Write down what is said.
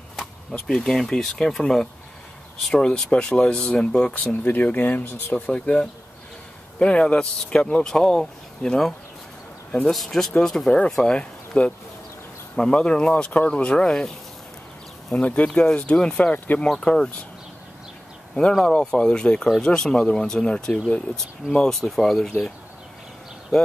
Must be a game piece. Came from a store that specializes in books and video games and stuff like that. But anyhow, that's Captain Lope's haul, you know. And this just goes to verify that my mother-in-law's card was right, and the good guys do in fact get more cards. And they're not all Father's Day cards. There's some other ones in there too, but it's mostly Father's Day.